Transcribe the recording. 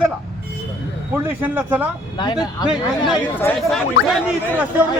चला, पोलीस स्टेशनला चला. नाही, नाही, नाही, नाही, इथं रस्त्यावर.